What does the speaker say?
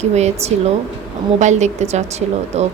হয়েছিল, মোবাইল দেখতে চাচ্ছিল। তো।